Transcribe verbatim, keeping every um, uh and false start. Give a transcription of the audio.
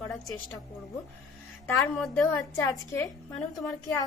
করার চেষ্টা করব। তার মধ্যেও হচ্ছে আজকে মানে তোমার কি।